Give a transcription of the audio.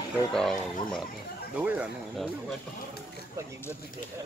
Mấy con cũng mệt. Đuối rồi.